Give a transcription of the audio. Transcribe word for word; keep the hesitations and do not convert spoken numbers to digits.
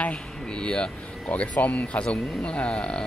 Thì có cái form khá giống là.